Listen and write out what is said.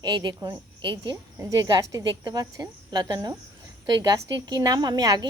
এই দেখুন, এই যে গাছটি দেখতে পাচ্ছেন লতানো, তো এই গাছটির কি নাম আমি আগে।